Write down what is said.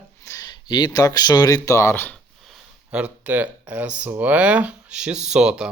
І так що Рітар. РТСВ 600.